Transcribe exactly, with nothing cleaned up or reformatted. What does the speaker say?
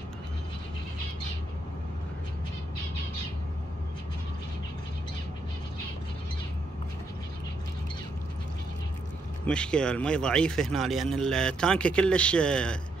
مشكلة المي ضعيف هنا لأن التانك كلش.